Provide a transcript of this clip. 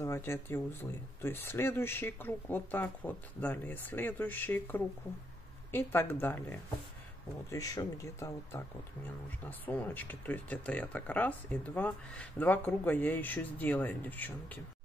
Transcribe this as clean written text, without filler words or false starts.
Эти узлы. То есть следующий круг вот так вот, далее следующий круг и так далее. Вот еще где-то вот так вот мне нужно сумочки. То есть это я так раз и два круга я еще сделаю, девчонки.